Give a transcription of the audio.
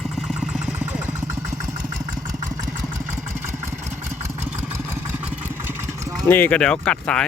นี่ก็เดี๋ยวกัดสาย